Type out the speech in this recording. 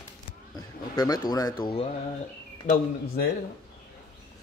Ok, mấy tủ này tủ đông đựng dế đấy.